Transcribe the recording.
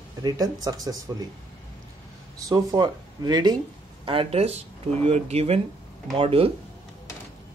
Written successfully. So for reading address to your given module,